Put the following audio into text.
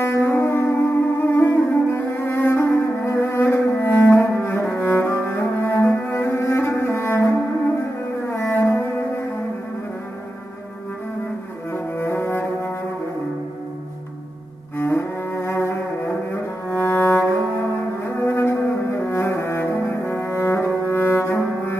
(no speech)